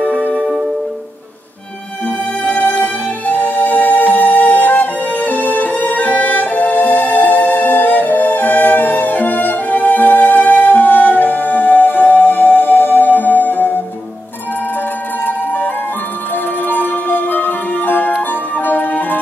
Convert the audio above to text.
(no speech)